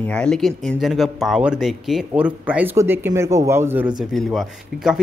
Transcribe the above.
आया, लेकिन इंजन का पावर देख के और प्राइस को देख के मेरे को वाव ज़रूर से फील हुआ कि काफ़ी।